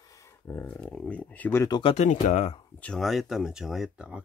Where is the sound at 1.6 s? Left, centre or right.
Left.